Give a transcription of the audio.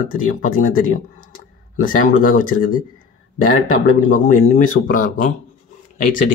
தெரியும், பார்த்தீங்கன்னா தெரியும். அந்த சாம்பிளுக்காக வச்சுருக்குது. டேரெக்டாக அப்ளை பண்ணி பார்க்கும்போது இன்னுமே சூப்பராக இருக்கும். Light setting.